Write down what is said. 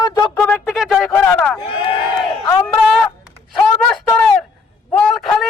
যোগ্য ব্যক্তিকে জয় করে আনা। আমরা সর্বস্তরের বোয়ালখালী।